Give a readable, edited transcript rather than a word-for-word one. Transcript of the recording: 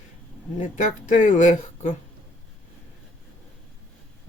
Не так то й легко.